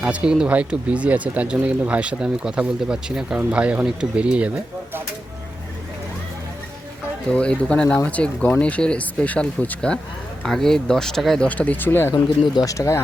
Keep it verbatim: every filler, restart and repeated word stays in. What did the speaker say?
আজকে কিন্তু ভাই একটু বিজি আছে, তার জন্য কিন্তু ভাইয়ের সাথে আমি কথা বলতে পারছি না, কারণ ভাই এখন একটু বেরিয়ে যাবে। তো এই দোকানের নাম হচ্ছে গণেশের স্পেশাল ফুচকা। আগে দশ টাকায় দশটা দিচ্ছিলো, এখন কিন্তু দশ টাকায়।